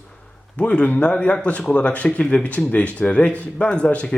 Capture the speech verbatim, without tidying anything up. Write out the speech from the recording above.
Bu ürünler yaklaşık olarak şekil ve biçim değiştirerek benzer şekilde.